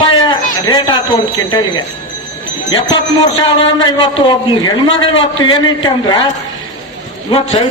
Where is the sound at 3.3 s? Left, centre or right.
Centre.